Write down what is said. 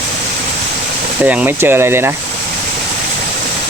แต่ยังไม่เจออะไรเลยนะ